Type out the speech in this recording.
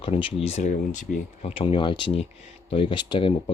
그런즉 이스라엘 온 집이 정녕 알지니 너희가 십자가에 못.